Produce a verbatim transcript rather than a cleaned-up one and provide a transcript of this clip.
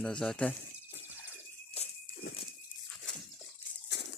Zaten.